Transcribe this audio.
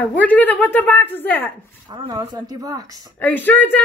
Where'd you get that? What the box is that? I don't know. It's an empty box. Are you sure it's